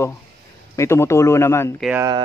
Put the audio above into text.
May tumutulo naman, kaya.